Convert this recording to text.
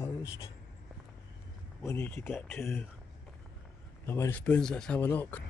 Closed. We need to get to the Wetherspoons. Let's have a look.